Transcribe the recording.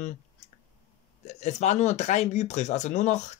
Es waren nur noch drei übrig, also nur noch